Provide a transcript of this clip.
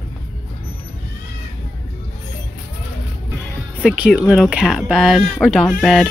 It's a cute little cat bed or dog bed.